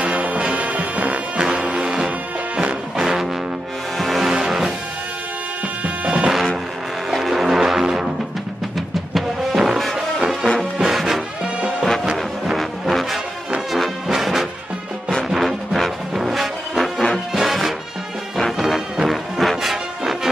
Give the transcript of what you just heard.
(no speech)